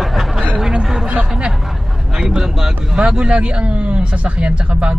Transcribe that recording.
Oo, yung nagturo sa akin eh. Lagi palang bago. Bago lagi ang sasakyan, tsaka bago.